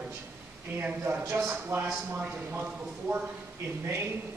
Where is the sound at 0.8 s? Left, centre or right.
Right.